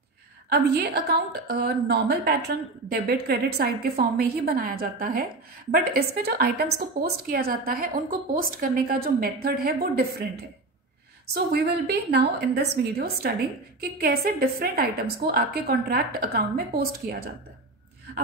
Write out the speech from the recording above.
अब ये account normal pattern debit credit side के फॉर्म में ही बनाया जाता है, बट इसमें जो आइटम्स को पोस्ट किया जाता है उनको पोस्ट करने का जो मेथड है वो डिफरेंट है। So we will be now in this video studying कि कैसे डिफरेंट आइटम्स को आपके कॉन्ट्रैक्ट अकाउंट में पोस्ट किया जाता है।